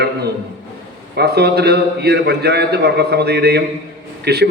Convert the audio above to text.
നിന്നു. വാസ്തവത്തിൽ ഈ ഒരു പഞ്ചായത്ത് ഭരണസമിതിയുടെയും കൃഷി.